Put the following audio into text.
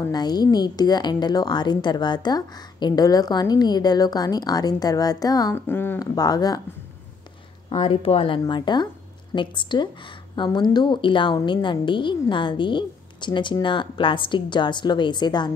ఉన్నాయి. నీట్గా ఎండలో ఆరిన తర్వాత, ఎండలో కానీ నీడలో కానీ ఆరిన తర్వాత బాగా ఆరిపోవాలన్నమాట. నెక్స్ట్ ముందు ఇలా ఉండిందండి నాది, చిన్న చిన్న ప్లాస్టిక్ జార్స్లో వేసేదాన్ని.